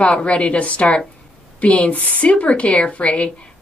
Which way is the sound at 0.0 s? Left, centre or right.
Left.